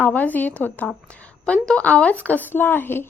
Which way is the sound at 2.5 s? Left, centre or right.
Left.